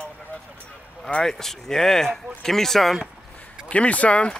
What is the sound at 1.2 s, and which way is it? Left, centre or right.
Speech, centre.